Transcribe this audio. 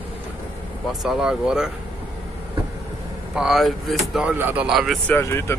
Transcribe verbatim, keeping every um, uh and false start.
Vou passar lá agora pra ver se dá uma olhada lá, ver se ajeita.